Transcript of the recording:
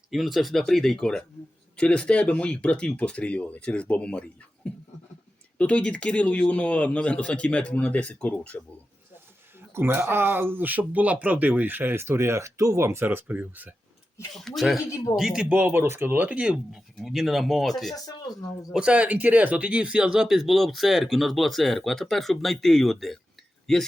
І він оце сюди прийде і каже: через тебе моїх братів постріляли, через бабу Марію. То той дід Кирило, воно, напевно, сантиметрів на 10 коротше було. Куме, а щоб була правдивіша історія, хто вам це розповів все? Це Мої дід і баба. Дід і баба розказали, а тоді Ніна мати. Це все село знало за Оце інтересно, тоді вся запись була в церкві, у нас була церква, а тепер, щоб знайти його де. Є.